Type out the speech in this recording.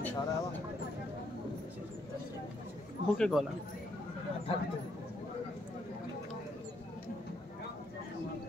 Bo khe gola.